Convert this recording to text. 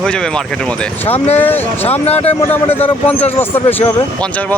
হয়ে যাবে মার্কেটের মধ্যে? সামনে সামনে হাটে মোটামুটি ধরো 50 বস্তার বেশি হবে। 50।